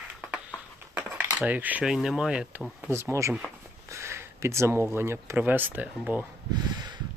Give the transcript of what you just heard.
А якщо і немає, то зможемо під замовлення привезти або.